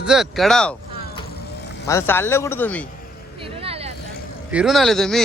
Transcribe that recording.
कर्जत कडाव. माझं चाललं कुठं तुम्ही? फिरून आले तुम्ही.